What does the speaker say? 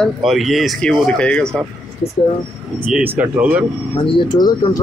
और ये इसकी वो दिखाइएगा साहब। किसका? ये इसका ट्राउज़र। हाँ जी, ये ट्राउज़र।